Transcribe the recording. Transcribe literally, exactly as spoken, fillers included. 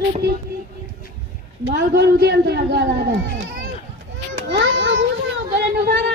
Maal godhuu deemta magaalaadha? Waan abuusaa godhannu faana.